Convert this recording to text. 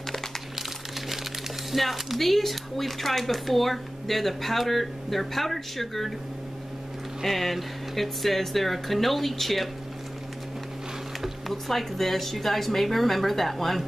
Now, these we've tried before. They're powdered sugared, and it says they're a cannoli chip. Looks like this. You guys may remember that one.